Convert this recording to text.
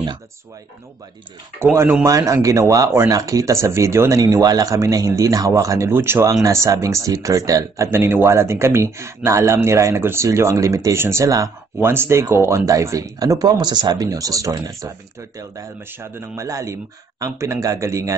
Kung ano man ang ginawa or nakita sa video, naniniwala kami na hindi nahawakan ni Lucho ang nasabing sea turtle. At naniniwala din kami na alam ni Ryan Agoncillo ang limitations nila once they go on diving. Ano po ang masasabi niyo sa story na ito? Turtle dahil masyado ng malalim ang pinanggagalingan.